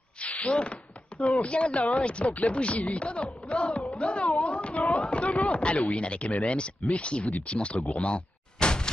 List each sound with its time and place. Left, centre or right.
0.2 s a sound: left
1.4 s speech: left
4.8 s chop: centre
5.8 s speech: left